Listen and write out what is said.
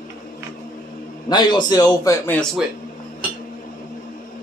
Now you're gonna see an old fat man sweat.